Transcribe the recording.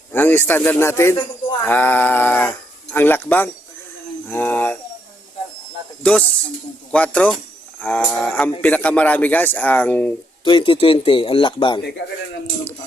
Ang standard natin, ang lakbang, 2, 4, ang pinakamarami guys, ang 20-20 ang lakbang.